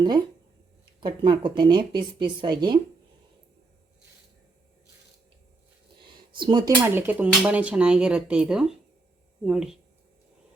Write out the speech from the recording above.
ಅಂದರೆ cut ಮಾಡ್ಕೊತೇನೆ piece ಪೀಸಾಗಿ. Smoothie ಮಾಡಲಿಕ್ಕೆ ತುಂಬಾ ಚೆನ್ನಾಗಿರುತ್ತೆ ಇದು ನೋಡಿ.